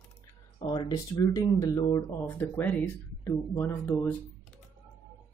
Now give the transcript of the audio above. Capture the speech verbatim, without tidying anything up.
or distributing the load of the queries to one of those.